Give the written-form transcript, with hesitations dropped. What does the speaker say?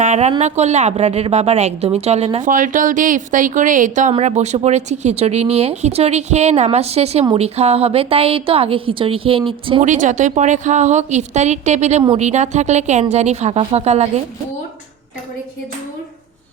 না রান্না করলে আবরারের বাবার একদমই চলে না। ফল টল দিয়ে ইফতারি করে এই তো আমরা বসে পড়েছি খিচুড়ি নিয়ে। খিচুড়ি খেয়ে নামাজ শেষে মুড়ি খাওয়া হবে, তাই এই তো আগে খিচুড়ি খেয়ে নিচ্ছে। মুড়ি যতই পরে খাওয়া হোক, ইফতারির টেবিলে মুড়ি না থাকলে কেন জানি ফাঁকা ফাঁকা লাগে। বুট, একটা করে খেজুর।